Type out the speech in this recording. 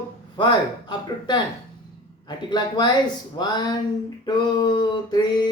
5, up to 10. Anti-clockwise, 1, 2, 3.